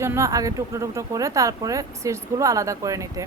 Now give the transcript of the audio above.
জন্য আগে টুকরো টুকরো করে তারপরে সিডসগুলো আলাদা করে নিতে।